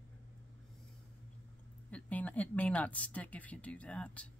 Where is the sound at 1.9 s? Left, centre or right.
Centre.